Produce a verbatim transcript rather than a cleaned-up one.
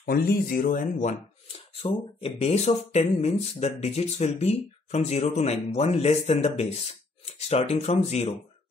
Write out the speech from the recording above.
Only zero and one. So a base of ten means the digits will be from zero to nine, one less than the base, starting from zero.